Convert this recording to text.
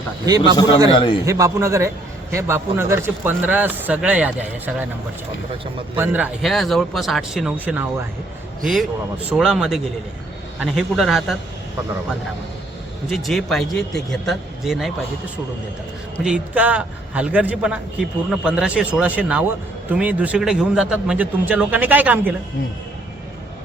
हे बापूनगर आहे, हे बापूनगर आहे. हे बापूनगरचे 15 सगळ्या याद्या आहे, सगळ्या नंबरच्या 15 ह्या जवळपास 800-900 नावं आहे. हे 16मध्ये गेलेले आहे. आणि हे कुठं राहतात? 15मध्ये. म्हणजे जे पाहिजे ते घेतात, जे नाही पाहिजे ते सोडून देतात. म्हणजे इतका हलगर्जीपणा की पूर्ण 1500-1600 नावं तुम्ही दुसरीकडे घेऊन जातात. म्हणजे तुमच्या लोकांनी काय काम केलं?